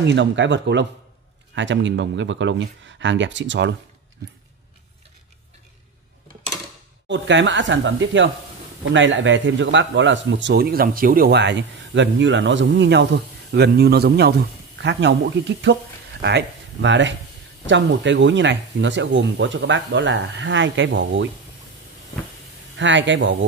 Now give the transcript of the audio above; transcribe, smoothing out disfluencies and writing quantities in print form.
200.000 đồng cái vợt cầu lông, 200.000 đồng cái vợt cầu lông nhé, hàng đẹp xịn sò luôn. Một cái mã sản phẩm tiếp theo hôm nay lại về thêm cho các bác, đó là một số những dòng chiếu điều hòa nhé, gần như là nó giống như nhau thôi, gần như nó giống nhau thôi, khác nhau mỗi cái kích thước. Đấy, và đây trong một cái gối như này thì nó sẽ gồm có cho các bác đó là hai cái vỏ gối, hai cái vỏ gối.